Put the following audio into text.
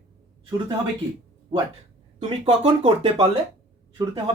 শুরুতে হবে কি? হোয়াট. তুমি কখন করতে পারলে? শুরুতে হবে।